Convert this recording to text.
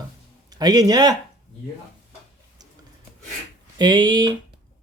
알겠냐? 예. A.